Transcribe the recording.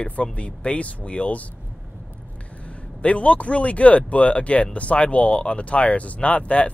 From the base wheels. They look really good, but again, the sidewall on the tires is not that